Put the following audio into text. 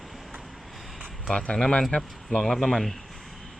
ฝาถังน้ำมันครับรองรับน้ำมัน